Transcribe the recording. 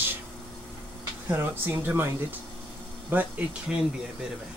I don't seem to mind it, but it can be a bit of a